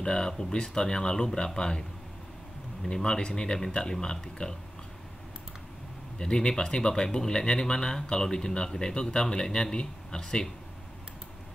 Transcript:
Sudah publish setahun yang lalu berapa gitu. Minimal di sini dia minta 5 artikel. Jadi ini pasti Bapak Ibu ngelihatnya di mana? Kalau di jurnal kita itu kita melihatnya di arsip.